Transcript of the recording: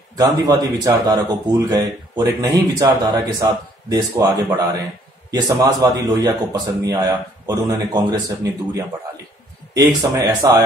गांधीवादी विचारधारा को भूल गए और एक नई विचारधारा के साथ देश को आगे बढ़ा रहे हैं। ये समाजवादी लोहिया को पसंद नहीं आया और उन्होंने कांग्रेस से अपनी दूरियां बढ़ा ली। एक समय ऐसा आया।